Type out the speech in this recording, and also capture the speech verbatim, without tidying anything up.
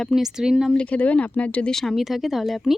আপনি স্ত্রীর নাম লিখে দেবেন, আপনার যদি স্বামী থাকে তাহলে আপনি।